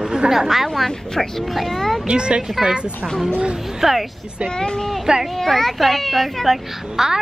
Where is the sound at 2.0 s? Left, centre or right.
Right.